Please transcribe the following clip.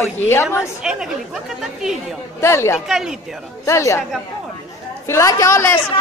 Υγεία μας. Ένα γλυκό καταφύγιο. Τέλεια. Ό,τι καλύτερο. Τέλεια. Σας αγαπώ όλες. Φιλάκια όλες.